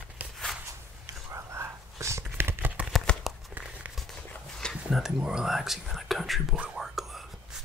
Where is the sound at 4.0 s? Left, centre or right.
Centre.